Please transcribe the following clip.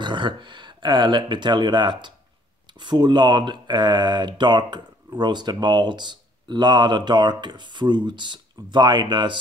Let me tell you that. Full on dark roasted malts, lot of dark fruits, vinous.